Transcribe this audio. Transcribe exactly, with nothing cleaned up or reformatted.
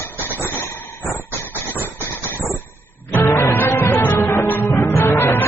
(no speech)